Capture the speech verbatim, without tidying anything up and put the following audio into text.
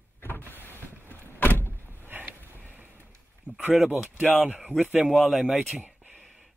Incredible, down with them while they're mating.